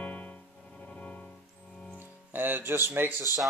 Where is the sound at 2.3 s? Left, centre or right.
Right.